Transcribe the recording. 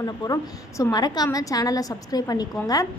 பண்ண போகிறோம். ஸோ மறக்காமல் சேனலை சப்ஸ்கிரைப் பண்ணிக்கோங்க.